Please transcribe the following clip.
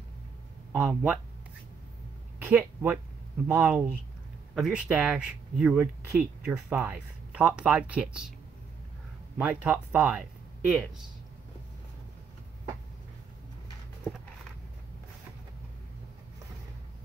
On what kit, what models of your stash you would keep. Your top 5 kits. My top 5 is